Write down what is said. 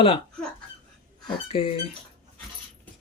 चला, ओके.